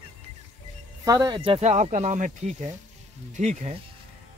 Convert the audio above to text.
Sir जैसे आपका नाम है, ठीक है, ठीक है।